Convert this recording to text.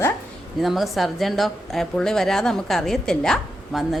ഇനി നമുക്ക് സർജൻ പുള്ളി വരാതെ നമുക്കറിയത്തില്ല. വന്ന്.